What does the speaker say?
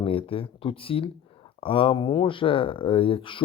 Ту ціль, а може, якщо.